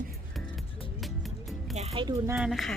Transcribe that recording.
อยากให้ดูหน้านะคะ